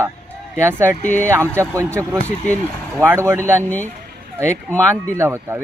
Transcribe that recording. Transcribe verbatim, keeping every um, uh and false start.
त्यासाठी आमच्या पंचक्रोशीतील वाडवडिलांनी एक मान दिला होता.